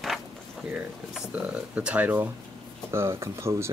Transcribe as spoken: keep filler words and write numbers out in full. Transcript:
Here is the, the title, the composer.